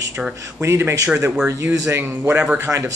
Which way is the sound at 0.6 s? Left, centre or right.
Right.